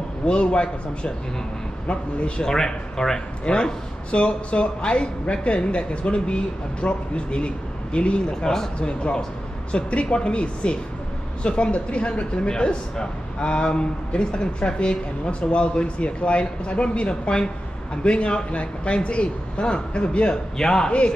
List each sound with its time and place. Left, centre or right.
0.3 s a man's voice: left
8.3 s a man's voice: centre
8.7 s a man's voice: left
12.4 s a man's voice: centre
20.5 s a man's voice: centre